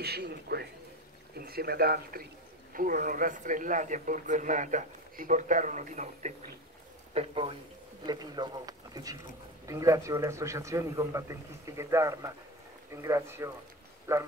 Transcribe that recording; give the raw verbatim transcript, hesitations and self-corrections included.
Cinque, insieme ad altri, furono rastrellati a Borgo Armata, li portarono di notte qui, per poi l'epilogo che ci fu. Ringrazio le associazioni combattentistiche d'arma, ringrazio l'Arma.